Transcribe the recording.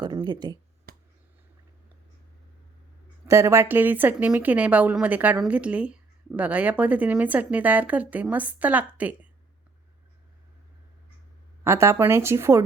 करून घेते. तर वाटलेली चटणी मी की नाही बाऊलमध्ये काढून घेतली. बघा, या पद्धतीने मी चटणी तयार करते, मस्त लागते. आता आपण याची फोडणी.